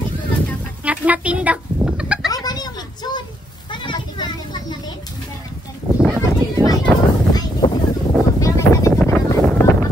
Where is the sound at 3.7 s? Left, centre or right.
Centre.